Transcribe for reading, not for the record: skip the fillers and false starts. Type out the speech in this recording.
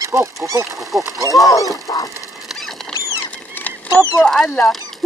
Kokko, kokko, kokko, älä. Koko älä.